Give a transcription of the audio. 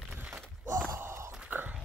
Walk.